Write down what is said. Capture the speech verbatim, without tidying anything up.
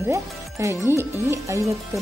ಅಂದರೆ E E ಐವತ್ತು.